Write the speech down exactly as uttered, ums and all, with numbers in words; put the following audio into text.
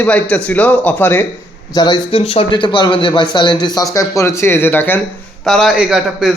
বাইকটা ছিল অফারে, যারা স্ক্রিনশট দিতে পারবেন যে ভাই চ্যানেলটি সাবস্ক্রাইব করেছি, এই যে দেখেন, তারা এই গাড়িটা পেয়ে।